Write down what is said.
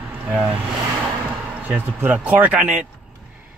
Yeah. She has to put a cork on it.